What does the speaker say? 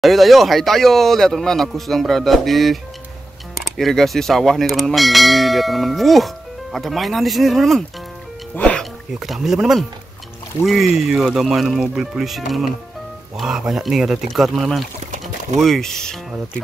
Ayo, ayo, hai tayo. Lihat teman-teman, aku sedang berada di irigasi sawah nih teman-teman. Wih, lihat teman-teman. Wuh, ada mainan di sini teman-teman. Wah, yuk kita ambil teman-teman. Wih, ada mainan mobil polisi teman-teman. Wah, banyak nih, ada tiga teman-teman. Wih, ada tiga.